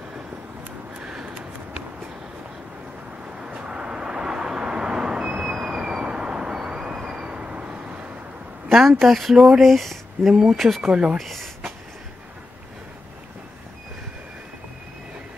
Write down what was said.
Tantas flores de muchos colores.